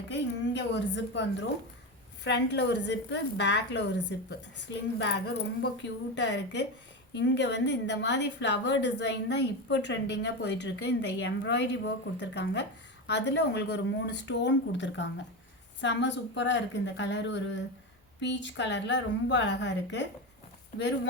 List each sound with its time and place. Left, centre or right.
0.1 s a woman's voice: left